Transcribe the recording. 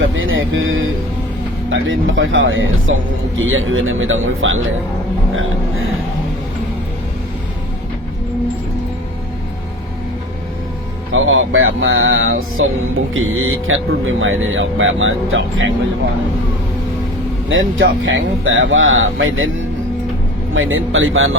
แบบนี้เนี่ยคือ ตักดินไม่ค่อยเข้าเนี่ยทรงกี่อย่างอื่นเนี่ยไม่ต้องไปฝันเลย เขาออกแบบมาทรงบุงกี่แคทรุ่นใหม่ๆเนี่ยออกแบบมาเจาะแข็งโดยเฉพาะนะ เน้นเจาะแข็งแต่ว่าไม่เน้นปริมาณ